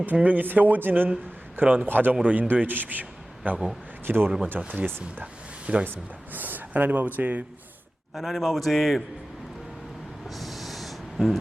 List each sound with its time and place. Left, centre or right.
0.1 s a man's voice: right
4.0 s a man's voice: right
4.6 s speech: right
4.9 s speech: right
5.2 s a sound: right
5.8 s speech: right
8.1 s a man's voice: centre
10.2 s snort: centre